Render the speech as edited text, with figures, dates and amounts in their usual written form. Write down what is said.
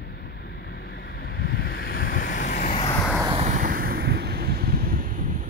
(no speech)